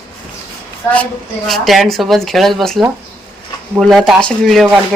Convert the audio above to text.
Stand सोबत खेळत बसलो. बोला आता असेच व्हिडिओ काढतो.